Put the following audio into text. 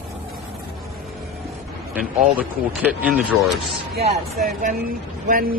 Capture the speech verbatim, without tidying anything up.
And all the cool kit in the drawers. Yeah, so when, when